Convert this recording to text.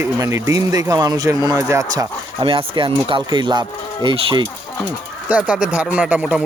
মানে ডিম দেখা মানুষের মনে হয় যে আচ্ছা আমি আজকে আনবো কালকেই লাভ, এই সেই। তা তাদের ধারণাটা মোটামুটি।